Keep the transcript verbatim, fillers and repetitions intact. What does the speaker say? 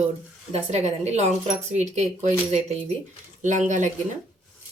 దసరా కదండి, long frocks వీటికే ఎక్కువ యూజ్ అవుతాయి ఇవి. లంగా లగ్గిన.